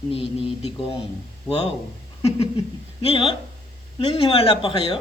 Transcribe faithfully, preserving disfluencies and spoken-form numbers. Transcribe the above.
ni, ni Digong. Wow! Ngayon, naniniwala pa kayo?